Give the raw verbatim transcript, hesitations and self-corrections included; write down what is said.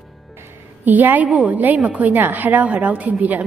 ꯌꯥꯏꯕꯨ ꯂꯩ ꯃꯈꯣꯏꯅ ꯍꯔꯥꯎ ꯍꯔꯥꯎ ꯊꯤꯟꯕꯤꯔꯛꯑꯝꯃꯤ꯫